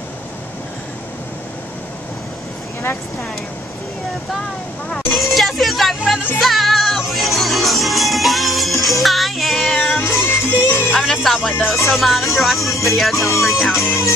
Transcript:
See you next time. See ya. Bye. Bye. Guess who's driving by themselves? I am. I'm in a stoplight though, so Mom, if you're watching this video, don't freak out.